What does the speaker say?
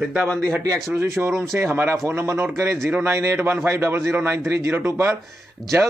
वृंदावन दी हट्टी exclusive showroom से। हमारा phone number note करें 09815009302 पर जल्द।